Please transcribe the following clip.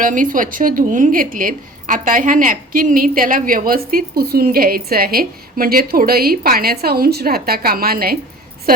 मी स्वच्छ धुवून घेतलेत. आता ह्या नॅपकिननी त्याला व्यवस्थित पुसून घ्यायचं आहे, म्हणजे थोडंही पाण्याचा अंश राहता कामा नये.